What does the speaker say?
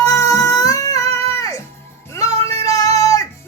Lonely night.